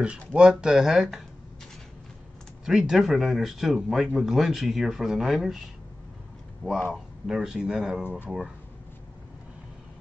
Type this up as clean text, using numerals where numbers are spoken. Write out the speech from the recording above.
What the heck? Three different Niners, too. Mike McGlinchey here for the Niners. Wow. Never seen that happen before.